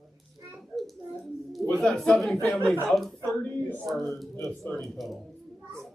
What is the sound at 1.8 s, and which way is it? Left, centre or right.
Speech, centre.